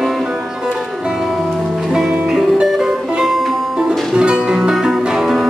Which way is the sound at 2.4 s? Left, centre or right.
Centre.